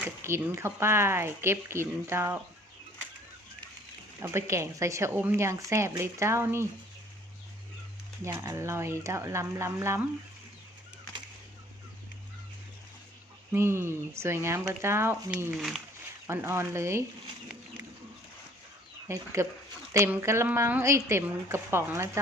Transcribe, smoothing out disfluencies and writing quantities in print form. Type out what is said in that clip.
ก็กิ๋นเข้าไป เก็บกิ๋นเจ้า เอาไปแก๋งใส่ชะอมอย่างแซ่บเลยเจ้านี่ อย่างอร่อยเจ้า ลำลำลำ นี่ สวยงามก่อเจ้า นี่ อ่อนๆ เลย ได้เกือบเต็มกะละมัง เอ้ย เต็มกระป๋องแล้วเจ้า